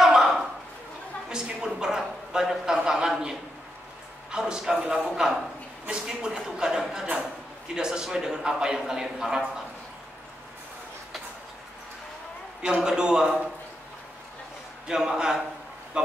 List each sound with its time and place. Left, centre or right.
0.0 s a sound: centre
4.3 s a man's voice: centre
12.6 s a man's voice: centre
14.9 s a man's voice: centre